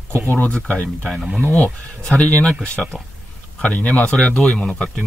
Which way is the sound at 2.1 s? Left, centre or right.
Left.